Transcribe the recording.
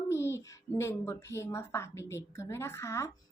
มีหนึ่งบทเพลงมาฝากเด็กๆกันด้วยนะคะ